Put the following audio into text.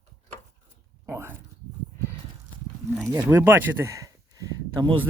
О. Як ви бачите, там.